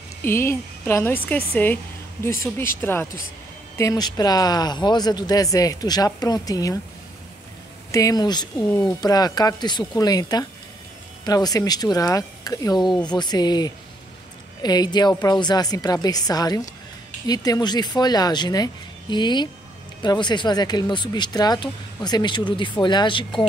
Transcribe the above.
E para não esquecer dos substratos, temos para rosa do deserto já prontinho. Temos o para cacto e suculenta, para você misturar, ou você é ideal para usar assim para berçário. E temos de folhagem, né? E para vocês fazerem aquele meu substrato, você mistura o de folhagem com